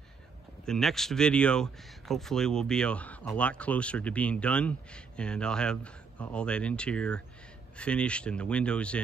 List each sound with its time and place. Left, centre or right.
0.7 s speech: centre